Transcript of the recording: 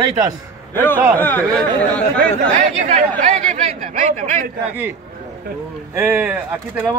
Freitas. Freitas. Aquí. Aquí tenemos.